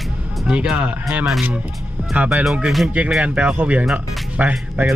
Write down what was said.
นี่ก็ให้มัน พาไปลงกลึงเช่งเจ๊กแล้วกันไปเอาข้าวเหวียงเนาะไปไปกัน.